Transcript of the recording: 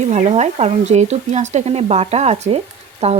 ভালো হয়, কারণ যেহেতু পেঁয়াজটা এখানে বাটা আছে তাহলে।